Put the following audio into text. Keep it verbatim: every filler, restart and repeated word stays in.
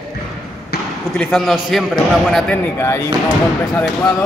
Utilizando siempre una buena técnica y unos golpes adecuados.